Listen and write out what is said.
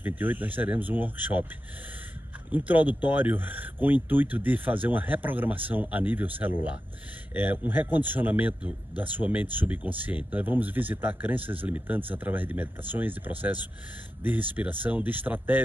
28, nós teremos um workshop introdutório com o intuito de fazer uma reprogramação a nível celular, um recondicionamento da sua mente subconsciente. Nós vamos visitar crenças limitantes através de meditações, de processo de respiração, de estratégias.